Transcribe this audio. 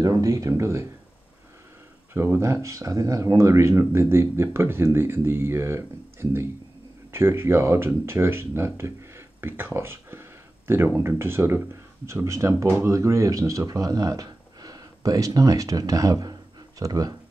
They don't eat them, do they? So I think that's one of the reasons they put it in the churchyards and church and that, because they don't want them to sort of stamp over the graves and stuff like that. But it's nice to have sort of a